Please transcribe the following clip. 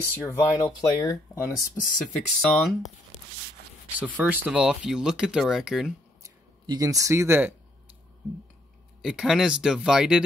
Your vinyl player on a specific song. So first of all, if you look at the record, you can see that it kind of is divided.